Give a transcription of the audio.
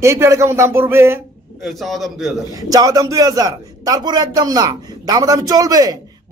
এই পেয়ারে কেমন দাম পড়বে? চাওয়া দাম 2000। চাওয়া দাম 2000, তারপরে একদম না, দাম দাম চলবে।